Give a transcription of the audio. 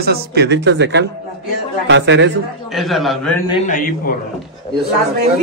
Esas piedritas de cal para hacer eso. Esas las venden ahí por... Las.